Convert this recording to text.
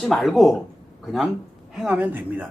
말고 그냥 행하면 됩니다.